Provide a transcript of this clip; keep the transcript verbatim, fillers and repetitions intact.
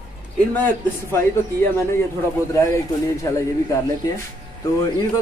इनमें सफाई तो की है मैंने, ये थोड़ा बहुत रह गया तो नहीं, इंशाल्लाह ये भी कर लेते हैं। तो इनको।